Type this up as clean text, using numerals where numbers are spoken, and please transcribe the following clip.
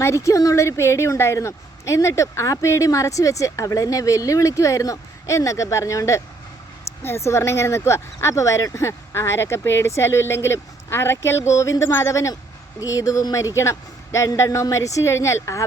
മരിക്കുമെന്നുള്ളൊരു പേടിയുണ്ടായിരുന്നു. എന്നിട്ടും ആ പേടി മറച്ചു വെച്ച് അവളെന്നെ വെല്ലുവിളിക്കുമായിരുന്നു എന്നൊക്കെ പറഞ്ഞുകൊണ്ട് സുവർണ ഇങ്ങനെ നിൽക്കുക. അപ്പോൾ വരുൺ, ആരൊക്കെ പേടിച്ചാലും ഇല്ലെങ്കിലും അറയ്ക്കൽ ഗോവിന്ദ് മാധവനും ഗീതുവും മരിക്കണം. രണ്ടെണ്ണവും മരിച്ചു കഴിഞ്ഞാൽ ആ